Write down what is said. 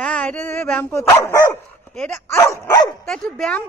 হ্যাঁ, এটা ব্যায়াম করতে হয়। এটা তা একটু ব্যায়াম।